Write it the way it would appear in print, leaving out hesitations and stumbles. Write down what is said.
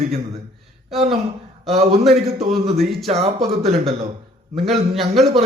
കാരണം ഒന്നെനിക്ക് തോന്നുന്നത് ഈ ചാപ്പകുത്തലുണ്ടല്ലോ, ഞങ്ങൾ.